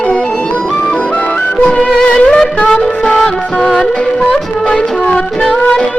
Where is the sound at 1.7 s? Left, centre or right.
Centre.